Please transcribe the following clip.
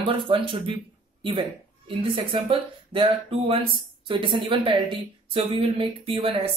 Number of 1 should be even. In this example, there are 2 ones, so it is an even parity. So we will make P1 as